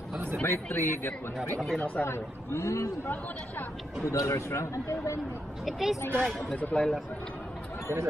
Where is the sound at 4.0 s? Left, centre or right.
Left.